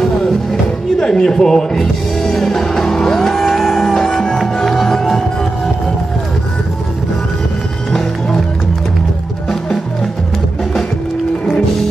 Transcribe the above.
Не дай мне повод.